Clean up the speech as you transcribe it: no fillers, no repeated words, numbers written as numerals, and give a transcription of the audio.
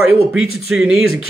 It will beat you to your knees and